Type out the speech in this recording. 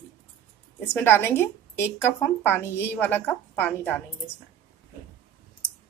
इसमें डालेंगे 1 कप हम पानी, यही वाला कप पानी डालेंगे इसमें।